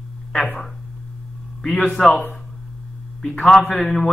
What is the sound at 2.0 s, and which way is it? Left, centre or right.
A man's voice, centre.